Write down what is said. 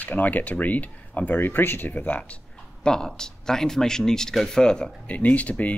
And I get to read. I'm very appreciative of that. But that information needs to go further. It needs to be